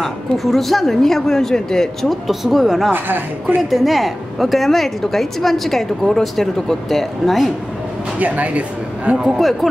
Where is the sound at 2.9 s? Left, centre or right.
Right.